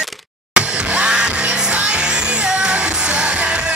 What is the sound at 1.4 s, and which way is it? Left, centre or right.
Music, right.